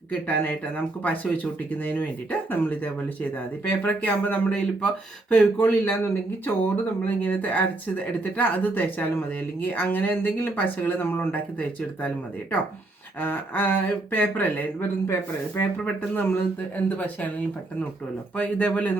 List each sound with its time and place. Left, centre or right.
0.1 s speech: left
13.1 s speech: left
18.3 s speech: left